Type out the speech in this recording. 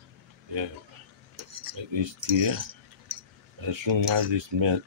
Yeah, like this tea, ya. As soon as this melt.